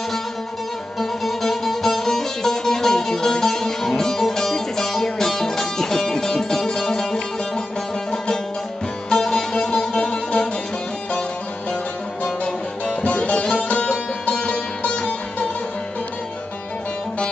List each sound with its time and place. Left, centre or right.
0.9 s music: centre
9.1 s music: centre
12.3 s music: centre
13.0 s music: left
15.0 s music: left